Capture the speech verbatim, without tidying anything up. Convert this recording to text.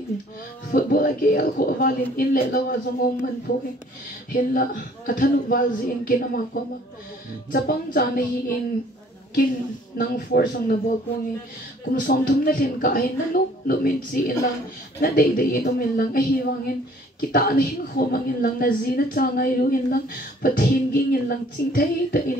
Football agi el ko walin in le lo azong om man po hin la athanu wal ji in kin ama ko ma chapang cha na hi in kin nang force ong na bol po nge kum som thum na thin ka hin na nu nu min chi in lang na dei dei in um in lang a hi wangin kita na hin kho mang in lang na ji na cha ngai ru in lang pathin ging in lang ching thei ta in.